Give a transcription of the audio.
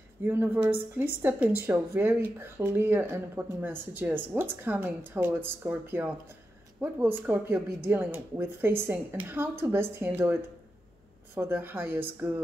Universe, please step in, show very clear and important messages. What's coming towards Scorpio? What will Scorpio be dealing with, facing, and how to best handle it for the highest good?